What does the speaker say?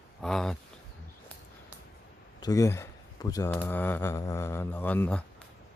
아, 저게 보자, 나왔나?